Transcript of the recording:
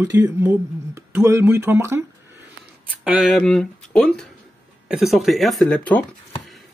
Dual-Monitor machen. Und es ist auch der erste Laptop,